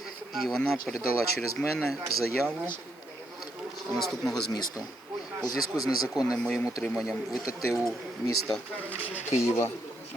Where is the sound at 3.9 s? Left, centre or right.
Centre.